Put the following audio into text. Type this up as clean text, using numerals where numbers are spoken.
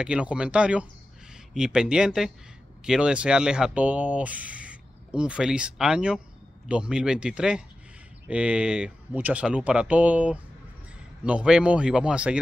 Aquí en los comentarios y pendiente. Quiero desearles a todos un feliz año 2023. Mucha salud para todos. Nos vemos y vamos a seguir.